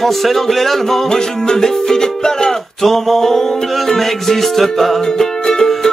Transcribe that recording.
Français, l'anglais, l'allemand. Moi je me méfie des palabres. Ton monde n'existe pas.